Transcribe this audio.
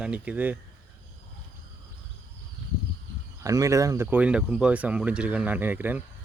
நிற்குது. அண்மையில் தான் இந்த கோயிலின் கும்பாபிஷேகம் முடிஞ்சிருக்குன்னு நான் நினைக்கிறேன்.